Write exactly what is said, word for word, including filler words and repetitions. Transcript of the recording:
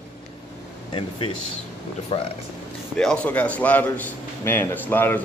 And the fish with the fries. They also got sliders. Man, the sliders.